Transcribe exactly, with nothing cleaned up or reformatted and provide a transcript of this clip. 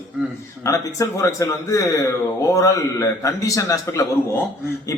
ம். ஆனா pixel four XL வந்து ஓவரால் கண்டிஷன் ஆஸ்பெக்ட்ல வருவோம்.